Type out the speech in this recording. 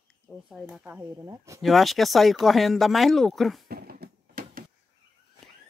Ou sair na carreira, né? Eu acho que é sair correndo dá mais lucro.